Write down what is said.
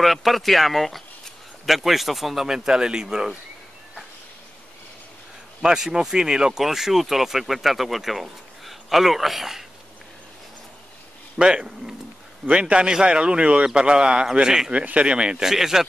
Partiamo da questo fondamentale libro. Massimo Fini l'ho conosciuto, l'ho frequentato qualche volta. Allora, beh, 20 anni fa era l'unico che parlava seriamente. Sì, esattamente.